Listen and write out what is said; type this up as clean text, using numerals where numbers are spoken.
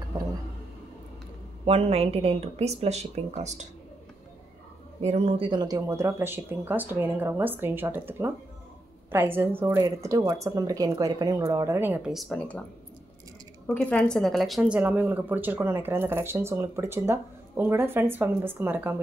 பாருங்கள், 199 rupees plus shipping cost. வெறும் 199 ரூபா plus shipping cost. வேணுங்கிறவங்க ஸ்க்ரீன்ஷாட் எடுத்துக்கலாம். ப்ரைஸஸோடு எடுத்துகிட்டு வாட்ஸ்அப் நம்பருக்கு என்கொயரி பண்ணி உங்களோட ஆர்டரை நீங்கள் ப்ளேஸ் பண்ணிக்கலாம். ஓகே ஃப்ரெண்ட்ஸ், இந்த கலெக்ஷன்ஸ் எல்லாமே உங்களுக்கு பிடிச்சிருக்கும்னு நினைக்கிறேன். இந்த கலெக்ஷன்ஸ் உங்களுக்கு பிடிச்சிருந்தா உங்களோட ஃப்ரெண்ட்ஸ், ஃபேமிலி மெம்பர்ஸ்க்கு மறக்காம.